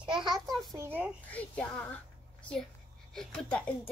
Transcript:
Can I have that freezer? Yeah. Here. Put that in.